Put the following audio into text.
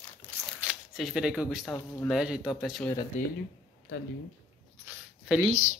Vocês viram aí que o Gustavo, né, ajeitou a prateleira dele. Tá ali. Feliz?